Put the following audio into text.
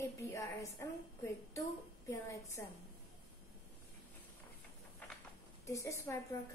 ABRSM Grade 2 Piano Exam. This is my progress.